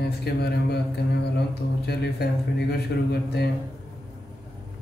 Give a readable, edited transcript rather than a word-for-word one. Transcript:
इसके बारे में बात करने वाला हूँ। तो चलिए फ्रेंड्स, वीडियो को शुरू करते हैं।